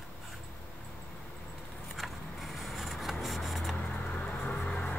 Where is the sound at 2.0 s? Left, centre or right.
Centre.